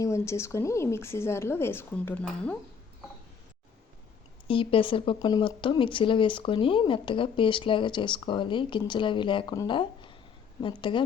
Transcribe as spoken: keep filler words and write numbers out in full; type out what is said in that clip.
వంచేసుకొని ఈ మిక్సీ జార్లో వేసుకుంటున్నాను. ఈ పెసరపప్పును మొత్తం మిక్సీలో వేసుకొని మెత్తగా పేస్ట్ లాగా చేసుకోవాలి. గింజలు అవి లేకుండా మెత్తగా.